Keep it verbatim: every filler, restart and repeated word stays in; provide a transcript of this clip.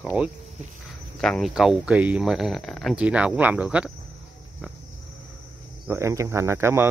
Khỏi cần cầu kỳ mà anh chị nào cũng làm được hết. Rồi em chân thành là cảm ơn.